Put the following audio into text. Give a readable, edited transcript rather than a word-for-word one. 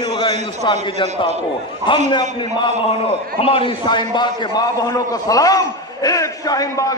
होगा हिंदुस्तान की जनता को। हमने अपनी माँ बहनों, हमारी शाहीन बाग के माँ बहनों को सलाम। एक शाहीन बाग।